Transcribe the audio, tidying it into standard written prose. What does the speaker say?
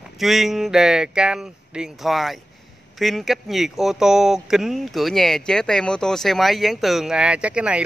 Chuyên đề can điện thoại, phin cách nhiệt ô tô, kính cửa nhà, chế tem ô tô, xe máy, dán tường. À chắc cái này.